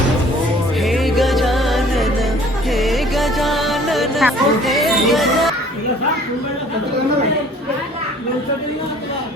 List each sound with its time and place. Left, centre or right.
0.8 s music: centre